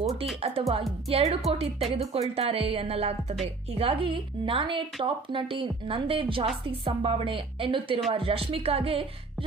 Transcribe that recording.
ಕೋಟಿ ಅಥವಾ 2 ಕೋಟಿ ತೆಗೆದುಕೊಳ್ತಾರೆ ಎನ್ನಲಾಗ್ತದೆ. ಹೀಗಾಗಿ ನಾನೇ ಟಾಪ್ ನಟಿ, ನಂದೇ ಜಾಸ್ತಿ ಸಂಭಾವನೆ ಎನ್ನುತ್ತಿರುವ ರಶ್ಮಿಕಾಗೆ.